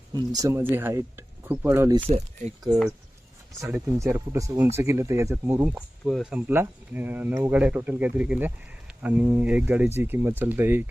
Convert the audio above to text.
उंच म्हणजे हाईट खूप वाढवलीच आहे, एक 3.5-4 फूट असं उंच केलं. तर याच्यात मुरुम खूप संपला. 9 गाड्या टोटल काहीतरी केल्या आणि एक गाडीची किंमत चालते.